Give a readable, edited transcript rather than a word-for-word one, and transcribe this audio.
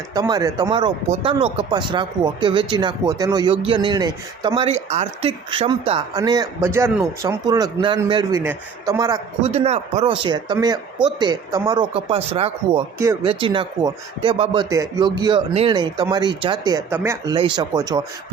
તમારે તમારો પોતાનો કપાસ રાખવો કે વેચી નાખવો તેનો યોગ્ય નિર્ણય તમારી આર્થિક ક્ષમતા અને બજારનું સંપૂર્ણ જ્ઞાન મેળવીને તમારા ખુદના ભરોસે તમે પોતે તમારો કપાસ રાખવો કે વેચી નાખવો તે બાબતે યોગ્ય નિર્ણય તમારી જાતે તમે લઈ શકો છો.